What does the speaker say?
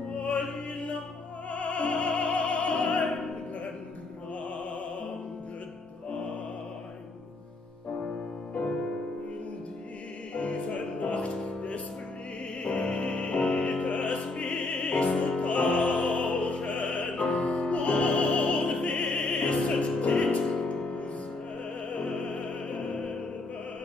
Soll in heil'gen Gram gedeihn. In dieser Nacht des Blickes mich zu tauchen, unwissend, Kind, du selber.